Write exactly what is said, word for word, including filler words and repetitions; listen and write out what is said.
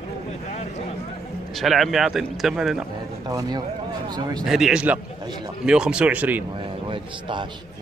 شحال عمي عاطين الثمن هنا؟ هذه عطاوها مية وخمسة وعشرين. هذه عجله. عجله. مية وخمسة وعشرين. وهذه ستاش.